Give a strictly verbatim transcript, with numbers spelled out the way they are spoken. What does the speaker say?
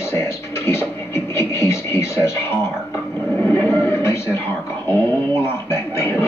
Says, he's, he, he, he, he says hark. They said hark a whole lot back then.